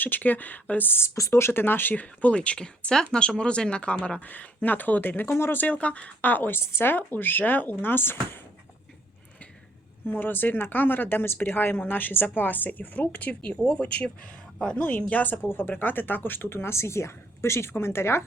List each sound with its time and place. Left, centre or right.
0.0 s speech: left
1.1 s speech: left
5.6 s speech: left
6.6 s speech: left
6.9 s speech: left
10.1 s speech: left
15.4 s speech: left